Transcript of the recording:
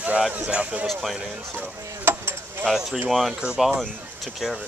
Drive because the outfield was playing in, so got a 3-1 curveball and took care of it.